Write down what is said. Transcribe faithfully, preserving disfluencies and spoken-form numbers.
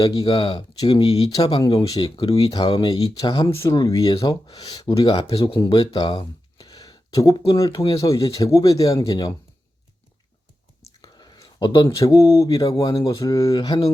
이야기가 지금 이 이 차 방정식 그리고 이 다음에 이 차 함수를 위해서 우리가 앞에서 공부했다. 제곱근을 통해서 이제 제곱에 대한 개념, 어떤 제곱이라고 하는 것을 하는.